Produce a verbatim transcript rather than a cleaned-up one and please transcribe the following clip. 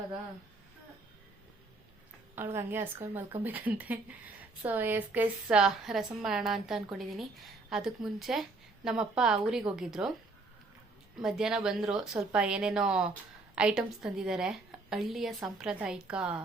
ಅವಳಿಗೆ ಹಂಗೆ ಹಸ್ಕೊಂಡು ಮಲ್ಕೊಬೇಕಂತೆ. So S guys, rasam ಮಾಡೋಣ ಅಂತ ಅಂದ್ಕೊಂಡಿದ್ದೀನಿ. ಅದಕ್ಕೆ ಮುಂಚೆ ನಮ್ಮಪ್ಪ ಊರಿಗೆ ಹೋಗಿದ್ರು, ಮಧ್ಯಾಹ್ನ ಬಂದರು. ಸ್ವಲ್ಪ ಏನೇನೋ ಐಟಮ್ಸ್ ತಂದಿದ್ದಾರೆ, ಹಳ್ಳಿಯ ಸಾಂಪ್ರದಾಯಿಕ.